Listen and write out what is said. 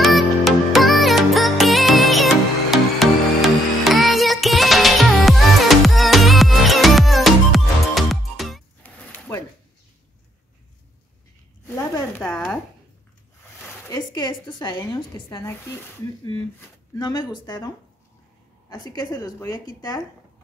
Bueno, la verdad es que estos aeoniums que están aquí no me gustaron, así que se los voy a quitar.